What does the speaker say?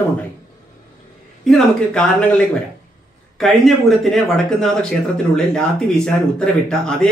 ഉണ്ടായി. ഇനി നമുക്ക് കാരണങ്ങളിലേക്ക് വരാം. കഴിഞ്ഞ പൂരത്തിന് വടക്കുന്നാഥ ക്ഷേത്രത്തിനുള്ളിൽ ലാത്തി വീശാൻ ഉത്തരവിട്ട അതേ